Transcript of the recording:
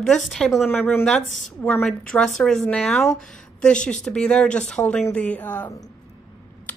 This table in my room, that's where my dresser is now. This used to be there, just holding the